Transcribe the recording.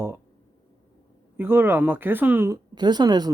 이걸 아마 개선해서.